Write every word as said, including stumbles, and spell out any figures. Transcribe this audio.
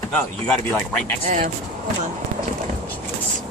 No, you gotta be like right next to it. Oh, hold on.